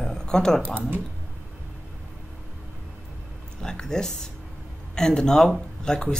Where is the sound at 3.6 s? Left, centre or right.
Centre.